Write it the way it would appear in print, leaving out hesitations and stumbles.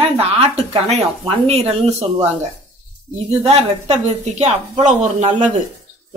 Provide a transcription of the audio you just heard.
இந்த ஆட்டு கணையம் மண்ணீரல்னு சொல்லுவாங்க. இதுதான் ரத்த விருத்திக்கு அவ்வளோ ஒரு நல்லது.